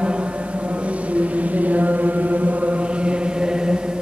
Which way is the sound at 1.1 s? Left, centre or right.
Right.